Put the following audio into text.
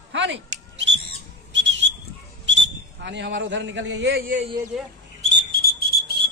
हाँ नहीं, हाँ नहीं, हमारा उधर निकल गया। ये।